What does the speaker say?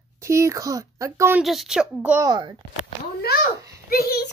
Key card. I'm going to just check guard. Oh no! He's